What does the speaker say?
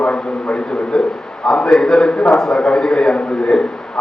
வாங்கி வந்து படித்துவிட்டு அந்த இதழுக்கு நான் சில கவிதைகளை அனுப்புகிறேன்.